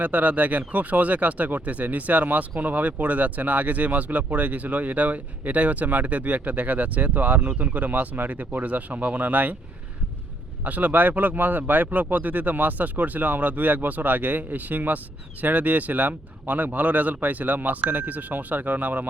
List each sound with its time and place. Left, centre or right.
0.0 s speech: right
10.6 s speech: right